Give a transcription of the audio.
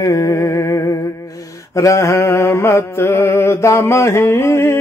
रहमत दा महीना।